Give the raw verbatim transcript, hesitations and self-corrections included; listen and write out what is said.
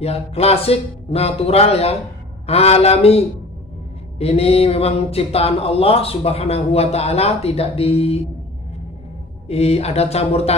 Ya, klasik, natural ya, alami. Ini memang ciptaan Allah Subhanahu wa taala, tidak di i, ada campur tangan.